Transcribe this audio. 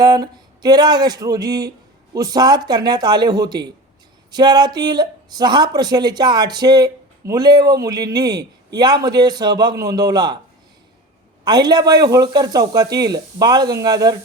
13 August रोजी उत्साहात करण्यात आले होते. शहरातील सहा प्रशालेच्या 800 मुले व मुलींनी यामध्ये सहभाग नोंदवला. अहिल्याबाई होळकर चौकातील बाळ गंगाधर.